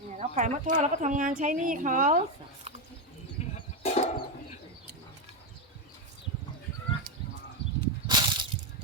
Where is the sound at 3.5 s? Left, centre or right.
Left.